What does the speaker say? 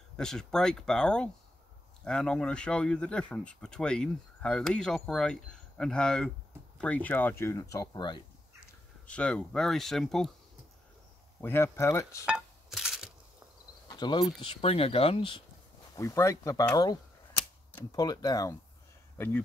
This is Breakbarrel, and I'm going to show you the difference between how these operate and how pre-charge units operate. So, very simple. We have pellets. To load the Springer guns, we break the barrel and pull it down, and you